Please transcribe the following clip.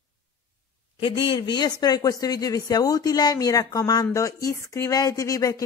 Che dirvi, io spero che questo video vi sia utile, mi raccomando iscrivetevi perché